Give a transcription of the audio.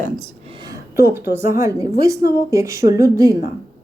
Тобто загальний висновок, якщо людина